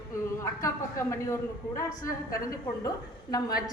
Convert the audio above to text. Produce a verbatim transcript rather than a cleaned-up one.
ಅಕ್ಕಪಕ್ಕ ಮನೆಯವ್ರನ್ನು ಕೂಡ ಸಹ ಕರೆದುಕೊಂಡು ನಮ್ಮ ಅಜ್ಜ.